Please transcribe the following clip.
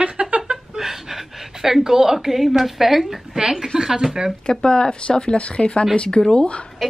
Venkel, oké, maar Venk. Venk, gaat het ver. Ik heb even selfie les gegeven aan deze girl.